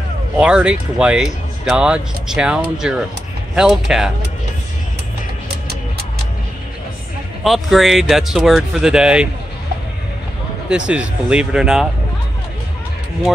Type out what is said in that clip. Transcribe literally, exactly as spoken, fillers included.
Arctic White Dodge Challenger Hellcat. Upgrade, that's the word for the day. This is, believe it or not, more